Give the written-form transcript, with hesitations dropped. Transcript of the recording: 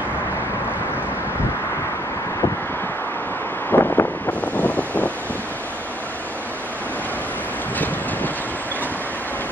(no speech)